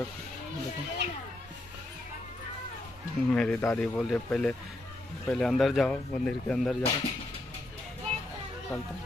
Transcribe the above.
देखो मेरी दादी बोल रही है पहले अंदर जाओ, मंदिर के अंदर जाओ। चलते।